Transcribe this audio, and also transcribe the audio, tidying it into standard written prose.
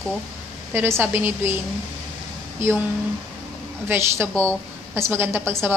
Ko. Pero sabi ni Dwayne, yung vegetable, mas maganda pag sa